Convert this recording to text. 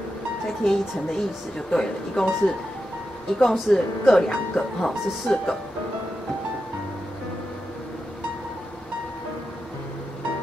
再贴一层的意思就对了，一共是各2个哈，是4个。